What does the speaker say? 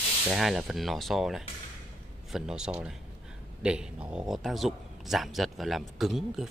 Cái hai là phần lò xo này, phần lò xo này để nó có tác dụng giảm giật và làm cứng cái.